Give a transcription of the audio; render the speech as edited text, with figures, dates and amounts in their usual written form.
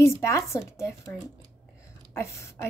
These bats look different. I